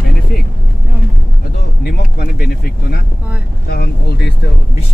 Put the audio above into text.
Benefit. Etu nimok mane benefit tu na. Hoi. Tahan old days te bishi.